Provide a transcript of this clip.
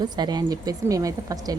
సరే అని చెప్పేసి మేమైతే ఫస్ట్.